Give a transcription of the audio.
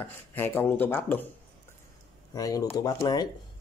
Hai con Lutobat luôn, hai con Lutobat nái.